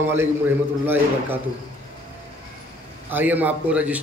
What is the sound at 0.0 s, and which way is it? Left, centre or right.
A man's voice, centre.